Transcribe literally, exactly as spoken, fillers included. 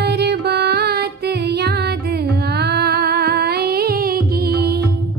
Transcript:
बात याद आएगी।